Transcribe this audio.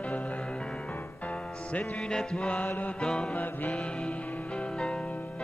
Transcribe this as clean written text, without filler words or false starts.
C'est une étoile dans ma vie.